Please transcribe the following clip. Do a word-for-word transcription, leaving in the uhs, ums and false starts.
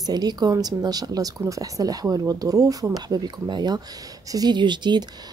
عليكم، نتمنى ان شاء الله تكونوا في أحسن الأحوال والظروف، ومرحبا بكم معايا في فيديو جديد.